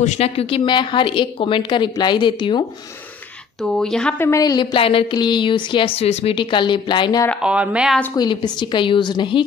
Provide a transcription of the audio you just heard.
पूछना, क्योंकि मैं हर एक कमेंट का रिप्लाई देती हूँ। तो यहाँ पे मैंने लिप लाइनर के लिए यूज़ किया स्विस ब्यूटी का लिप लाइनर, और मैं आज कोई लिपस्टिक का यूज़ नहीं।